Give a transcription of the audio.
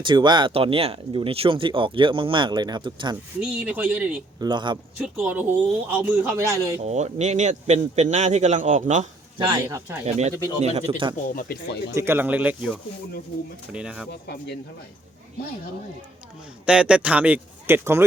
ถือว่าตอนเนี้ยอยู่ในช่วงที่ออกเยอะมากๆเลยนะครับ ทุกท่าน นี่ไม่ค่อยเยอะเลยนี่ เหรอครับ ชุดก่อนโอ้โหเอามือเข้าไม่ได้เลย โอ้นี่เนี่ยเป็นหน้าที่กำลังออกเนาะ ใช่ครับใช่ แบบนี้ มันจะเป็น นี่ครับทุกท่าน มันจะเป็นสปอร์มาเป็นฝอยมา ที่กำลังเล็กๆอยู่ คุมอุณหภูมิไหม ตัวนี้นะครับ ว่าความเย็นเท่าไหร่ ไม่ครับไม่ แต่ถามอีกเกร็ดความรู้